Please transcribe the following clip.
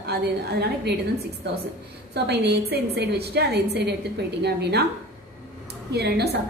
அதனால greater than 6000. So அப்போ இந்த எக்ஸை இன்சைடு வச்சுட்டு அதை இன்சைடு எடுத்துகிட்டு போயிட்டீங்க அப்படின்னா இது ரெண்டும்.